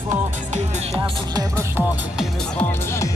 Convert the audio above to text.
Скільки часу вже пройшло, ти не дзвониш.